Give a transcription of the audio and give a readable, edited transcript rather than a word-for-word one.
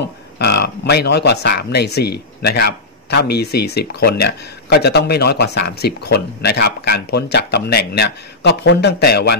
ไม่น้อยกว่า3ใน4นะครับถ้ามี40คนเนี่ยก็จะต้องไม่น้อยกว่า30คนนะครับการพ้นจากตำแหน่งเนี่ยก็พ้นตั้งแต่วัน